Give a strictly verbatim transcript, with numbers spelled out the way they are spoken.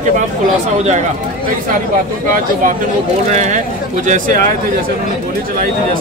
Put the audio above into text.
के बाद खुलासा हो जाएगा कई सारी बातों का। जो बातें वो बोल रहे हैं, वो जैसे आए थे, जैसे उन्होंने गोली चलाई थी, जैसे।